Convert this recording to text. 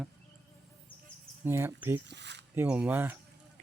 เนี่ยพริกที่ผมว่า